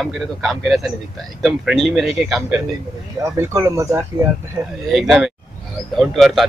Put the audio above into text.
काम करे तो काम करे ऐसा नहीं दिखता, एकदम फ्रेंडली में रह के काम करते हैं। बिल्कुल मजाक ही आता है। एकदम down to earth.